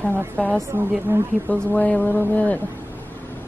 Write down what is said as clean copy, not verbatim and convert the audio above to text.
Kind of fast and getting in people's way a little bit.